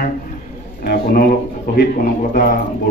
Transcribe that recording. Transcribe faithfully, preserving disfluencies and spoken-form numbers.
Kanak Shahid Kanaklata.